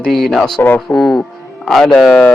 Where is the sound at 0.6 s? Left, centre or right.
Left.